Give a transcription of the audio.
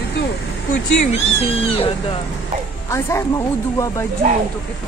Itu kucing di sini ada. Ah, saya mau dua baju untuk itu.